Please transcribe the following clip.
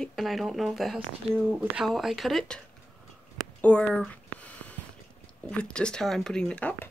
And I don't know if that has to do with how I cut it or with just how I'm putting it up.